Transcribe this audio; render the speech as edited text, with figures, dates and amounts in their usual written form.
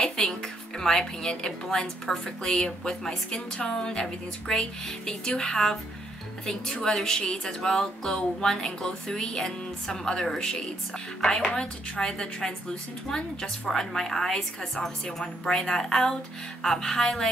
I think, in my opinion, it blends perfectly with my skin tone. Everything's great. They do have, I think, two other shades as well, Glow 1 and Glow 3, and some other shades. I wanted to try the translucent one just for under my eyes because obviously I wanted to brighten that out, highlight.